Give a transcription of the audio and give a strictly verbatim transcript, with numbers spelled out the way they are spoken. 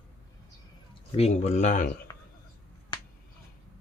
วิ่งบนล่าง